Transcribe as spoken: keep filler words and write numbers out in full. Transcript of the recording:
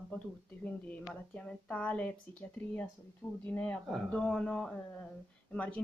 Un po' tutti, quindi malattia mentale, psichiatria, solitudine, Ah. abbandono, eh, emarginazione.